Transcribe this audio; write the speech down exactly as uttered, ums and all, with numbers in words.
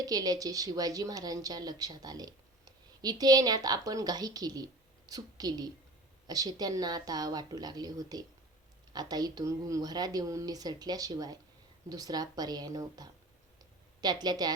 केल्याचे शिवाजी महाराजांच्या लक्षात आले. इथे येण्यात आपण घाई केली, चूक केली असे त्यांना आता वाटू लागले होते. आता इथून गुंगारा देऊन निसटल्याशिवाय दुसरा पर्याय नव्हता. त्यातल्या त्यात.